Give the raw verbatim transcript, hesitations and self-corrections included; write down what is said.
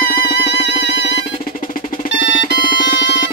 (no speech)